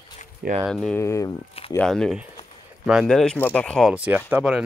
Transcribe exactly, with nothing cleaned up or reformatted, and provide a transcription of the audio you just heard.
يعني يعني ما عندناش مطر خالص يعتبر.